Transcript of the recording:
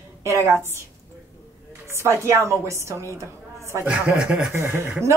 E ragazzi, sfatiamo questo mito, sfatiamo.